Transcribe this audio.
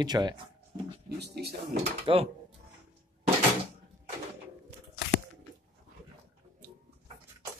You try it. You tell me. Go.